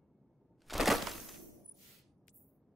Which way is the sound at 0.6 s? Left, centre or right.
Centre.